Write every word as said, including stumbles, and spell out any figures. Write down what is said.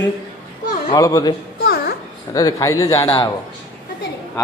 ଅଳ୍ପ ଦେ। ଏଟା ଖାଇଲେ ଝାଡ଼ା ହବ।